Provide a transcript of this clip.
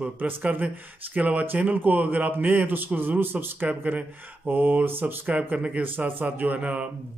Press कर दें। इसके अलावा चैनल को अगर आप नए हैं तो उसको ज़रूर सब्सक्राइब करें और सब्सक्राइब करने के साथ साथ जो है ना।